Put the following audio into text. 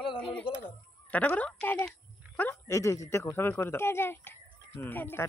Tata করো। Tata. করো, এই যে দেখো, সবাই করে দাও। টাটা। টাটা।